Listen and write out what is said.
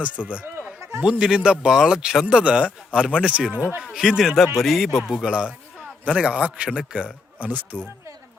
ಅನಿಸ್ತದ. ಮುಂದಿನಿಂದ ಭಾಳ ಚಂದದ ಅರಮನೆ ಸೀನು, ಹಿಂದಿನಿಂದ ಬರೀ ಬಬ್ಬುಗಳ. ನನಗೆ ಆ ಕ್ಷಣಕ್ಕೆ ಅನಿಸ್ತು.